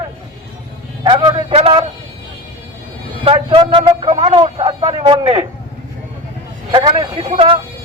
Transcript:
11টি জেলার প্রায় 54 লক্ষ মানুষ আজ পানিবন্দী। সেখানে শিশুরা।